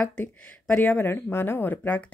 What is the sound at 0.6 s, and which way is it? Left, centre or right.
Speech, left.